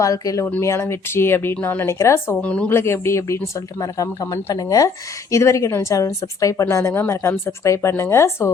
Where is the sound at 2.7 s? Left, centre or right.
Left.